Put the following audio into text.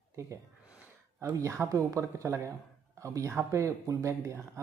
ठीक है। अब यहाँ पे ऊपर के चला गया, अब यहाँ पे पुल बैक दिया।